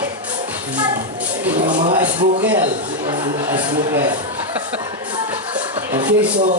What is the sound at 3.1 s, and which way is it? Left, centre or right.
Speech, centre.